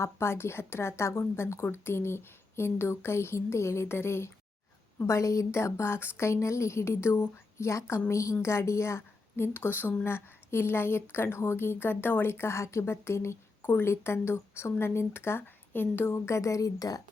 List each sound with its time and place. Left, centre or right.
0.0 s a woman's voice: left
6.1 s a woman's voice: left
13.7 s a woman's voice: left